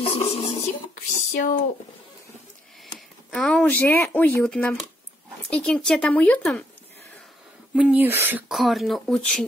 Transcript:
Все. А уже уютно. И тебе там уютно? Мне шикарно, очень.